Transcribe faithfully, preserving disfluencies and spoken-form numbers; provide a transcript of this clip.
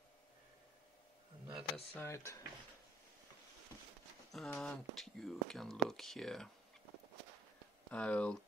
Another side, and you can look here. I'll